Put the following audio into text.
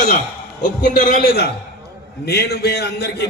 కదా? ఒప్పుకుంటారా లేదా? నేను అందరికీ.